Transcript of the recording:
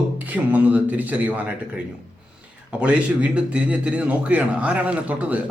സൗഖ്യം വന്നത് തിരിച്ചറിയുവാനായിട്ട് കഴിഞ്ഞു. അപ്പോൾ യേശു വീണ്ടും തിരിഞ്ഞ് തിരിഞ്ഞ് നോക്കുകയാണ്, ആരാണ് എന്നെ തൊട്ടത്?